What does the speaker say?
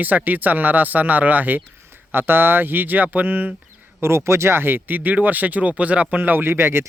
साठी चालणारा असा नारळ आहे. आता ही जी आपण रोपं जी आहे ती 1.5 वर्षाची रोपं जर आपण लावली बॅगेत.